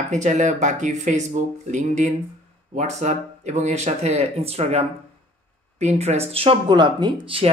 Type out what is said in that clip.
আপনি চাইলে বাকি ফেসবুক, লিঙ্কডইন, হোয়াটসঅ্যাপ এবং এর সাথে ইনস্টাগ্রাম, পিন্টারেস্ট সবগুলো আপনি শেয়ার।